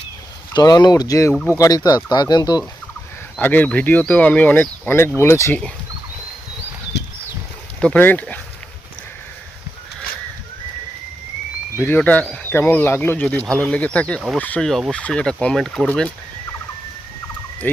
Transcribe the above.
চড়ানোর যে উপকারিতা তা কিন্তু আগের ভিডিওতেও আমি অনেক অনেক বলেছি। তো ফ্রেন্ড, ভিডিওটা কেমন লাগলো? যদি ভালো লেগে থাকে অবশ্যই অবশ্যই এটা কমেন্ট করবেন।